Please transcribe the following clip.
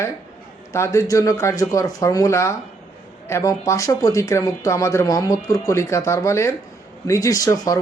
তাদের জন্য কার্যকর ফর্মুলা এবং পার্শ্ব প্রতিক্রিয়ামুক্ত আমাদের মোহাম্মদপুর কলিকাতা হারবালের নিজস্ব।